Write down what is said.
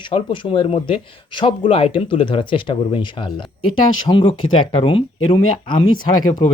স্বল্প সময়ের মধ্যে সবগুলো আইটেম তুলে ধরার চেষ্টা করবো ইনশাআল্লাহ। এটা সংরক্ষিত একটা রুম, এ রুমে আমি ছাড়া কেউ প্রবেশ